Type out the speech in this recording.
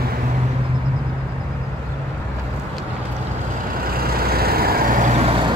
(no speech)